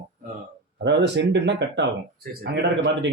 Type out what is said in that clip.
அதாவது சென்டுன்னா கட் ஆகும். சரி சரி. அங்கே இடம் இருக்க பார்த்துட்டீங்க.